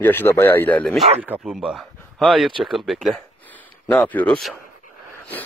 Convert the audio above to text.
Yaşı da bayağı ilerlemiş bir kaplumbağa. Hayır Çakıl, bekle. Ne yapıyoruz?